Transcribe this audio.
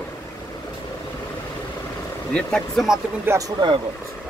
Rate থাকতেছে মাত্র কিন্তু 100 টাকা গজ।